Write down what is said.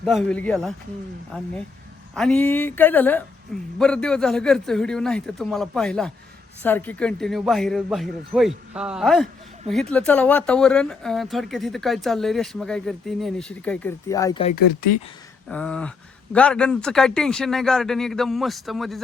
दहावीला गेला. आणि आणि काय झालं, बरं दिवस झालं घरचं व्हिडिओ नाही तर तुम्हाला पाहिला, सारखी कंटिन्यू बाहेरच बाहेरच होय. हा. मग इथलं चला वातावरण थोडक्यात इथं काय चाललंय, रेश्मा काय करते, ज्ञानेश्वरी काय करते, आई काय करते. गार्डनचं काय टेन्शन नाही, गार्डन एकदम मस्त मध्ये.